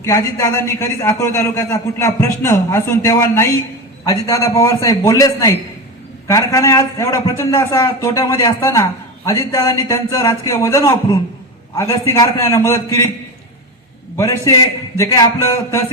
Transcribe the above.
की अजितदादांनी कधीच अकोले तालुक्याचा कुठला प्रश्न असून तेव्हा नाही अजितदादा पवार साहेब बोललेच नाहीत. कारखाना आज एवढा प्रचंड असा तोट्यामध्ये असताना अजितदादांनी त्यांचं राजकीय वजन वापरून अगस्ती कारखान्याला मदत केली. बरेचसे जे काही आपलं तहसील.